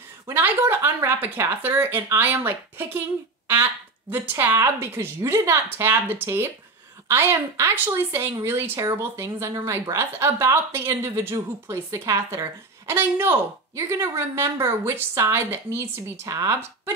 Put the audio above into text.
When I go to unwrap a catheter and I am like picking at the tab because you did not tab the tape, I am actually saying really terrible things under my breath about the individual who placed the catheter. And I know you're going to remember which side that needs to be tabbed, but